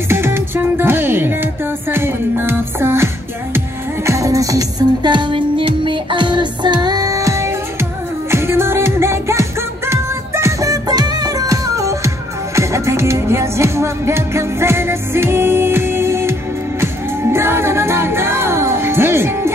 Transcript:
색은 좀 더 이래도 상관없어. 가련한 시선 따윈 이미 out of sight. 지금 우린 내가 꿈꿔왔던 그대로 눈앞에 그려진 완벽한 fantasy. No, no, no, no, no. Hey.